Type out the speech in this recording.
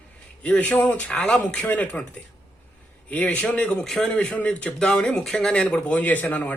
ఈ విషయం చాలా ముఖ్యమైనటువంటిది. ఈ విషయం నీకు ముఖ్యమైన విషయం నీకు చెప్దామని ముఖ్యంగా నేను ఇప్పుడు ఫోన్ చేశాను అనమాట.